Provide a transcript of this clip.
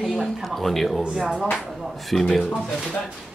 1 year old. Yeah, lost a lot. Female.